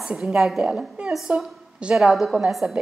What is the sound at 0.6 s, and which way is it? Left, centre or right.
A woman's voice, centre.